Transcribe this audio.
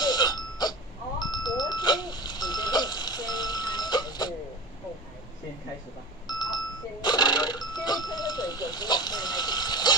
哦，国庆，你决定先开还是后开？先开始吧。好，先开，先吹个水，90秒，现在开始。